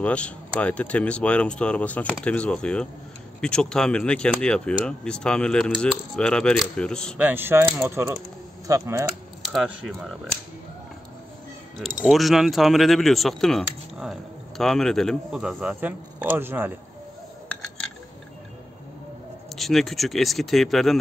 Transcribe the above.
Var. Gayet de temiz. Bayram Usta arabasına çok temiz bakıyor. Birçok tamirini kendi yapıyor. Biz tamirlerimizi beraber yapıyoruz. Ben Şahin motoru takmaya karşıyım arabaya. Orijinalini tamir edebiliyorsak değil mi? Aynen. Tamir edelim. Bu da zaten orijinali. İçinde küçük eski teyplerden.